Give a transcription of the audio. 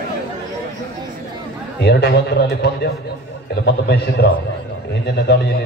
2-1ರಲ್ಲಿ ಪಂದ್ಯ. ಇಲ್ಲಿ ಮತ್ತೊಮ್ಮೆ ಸಿದ್ದರಾಮ್ ಹಿಂದಿನ ದಾಳಿಯಲ್ಲಿ.